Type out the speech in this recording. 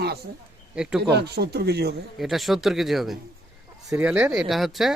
আছে। একটু কম। 70 কেজি হবে। এটা 70 কেজি হবে সিরিয়ালের। এটা হচ্ছে।